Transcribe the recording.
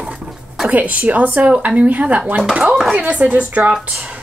Okay, she also, I mean, we have that one. Oh my goodness, I just dropped.